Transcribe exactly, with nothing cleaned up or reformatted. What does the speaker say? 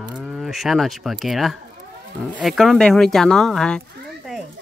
Sao nó chỉ bảo kê đó. Ê, có nó bé hôm cha nó hả?